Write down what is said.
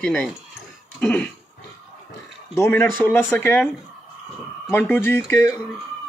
कि नहीं। 2 minute 16 second. Mantu जी के।